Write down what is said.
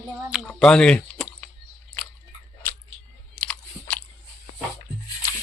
पाणी.